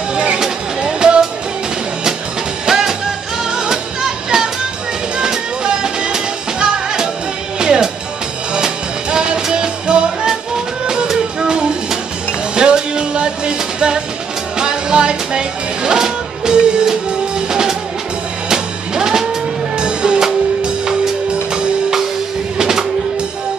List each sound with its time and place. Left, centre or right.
0.1 s music: right
2.6 s music: centre
22.6 s music: centre